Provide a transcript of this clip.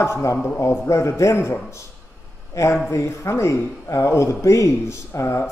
Number of rhododendrons, and the honey or the bees